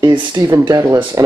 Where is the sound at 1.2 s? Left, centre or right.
Right.